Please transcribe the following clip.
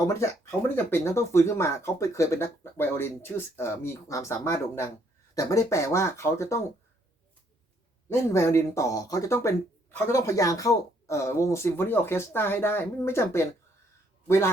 เขาไม่ได้จำเป็นต้องฟื้นขึ้นมา เขาเคยเป็นนักไวโอลินชื่อมีความสามารถโด่งดัง แต่ไม่ได้แปลว่าเขาจะต้อง เล่นไวโอลินต่อ เขาจะต้องพยายามเข้าวงซิมโฟนีออเคสตราให้ได้ไม่จำเป็น เวลา